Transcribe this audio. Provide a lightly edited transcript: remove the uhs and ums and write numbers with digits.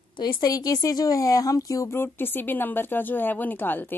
तो इस तरीके से जो है हम क्यूब रूट किसी भी नंबर का जो है वो निकालते हैं।